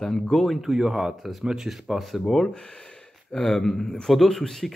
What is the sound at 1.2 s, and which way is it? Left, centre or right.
Speech, centre.